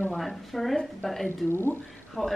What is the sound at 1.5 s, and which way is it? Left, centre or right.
Speech, left.